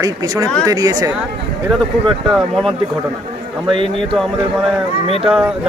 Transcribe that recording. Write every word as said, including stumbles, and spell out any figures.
বাড়ির পিছনে পুঁতে দিয়েছে। এটা তো খুব একটা মর্মান্তিক ঘটনা। আমরা এই নিয়ে তো আমাদের মানে মেয়েটা।